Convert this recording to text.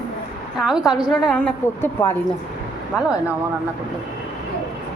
আমি কাবলি ছোলাটা রান্না করতে পারি না, ভালো হয় না আমার রান্না করলে।